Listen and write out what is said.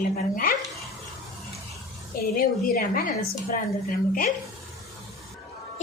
பாருங்கள், எதுவுமே உதிராமல் நல்லா சூப்பராக இருந்திருக்கு நமக்கு.